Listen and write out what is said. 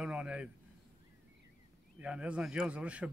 Ono, ne, ja ne znam gdje on završio.